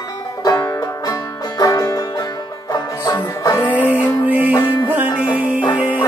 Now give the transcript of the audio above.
So pay me money.